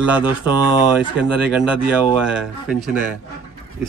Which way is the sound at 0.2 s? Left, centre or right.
Centre.